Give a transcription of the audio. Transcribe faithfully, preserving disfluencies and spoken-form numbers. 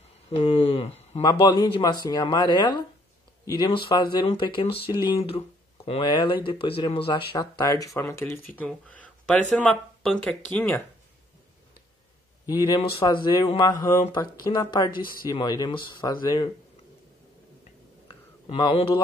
Um, uma bolinha de massinha amarela. Iremos fazer um pequeno cilindro com ela e depois iremos achatar de forma que ele fique um, parecendo uma panquequinha. E iremos fazer uma rampa aqui na parte de cima, ó. Iremos fazer uma ondulação.